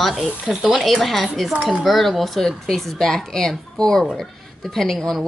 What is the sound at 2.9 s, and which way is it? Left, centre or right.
Speech, centre.